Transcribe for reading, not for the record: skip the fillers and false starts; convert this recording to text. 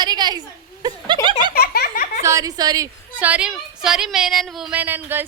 Sorry guys, sorry, sorry, sorry, sorry, men and women and girls.